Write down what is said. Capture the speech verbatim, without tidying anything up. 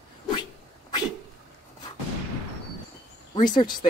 Research.